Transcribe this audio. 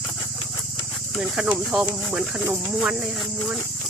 เหมือนขนมทองเหมือนขนมม้วนเลยค่ะม้วน